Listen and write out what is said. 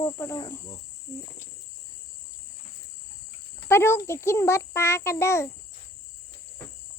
ปลาดุก ปลาดุกจะกินเบิดปลากันเด้อ